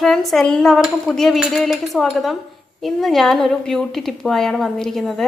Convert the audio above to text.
Friends, എല്ലാവർക്കും പുതിയ വീഡിയോയിലേക്ക് സ്വാഗതം. ഇന്ന് ഞാനൊരു ബ്യൂട്ടി ടിപ്പുമായാണ് വന്നിരിക്കുന്നത്.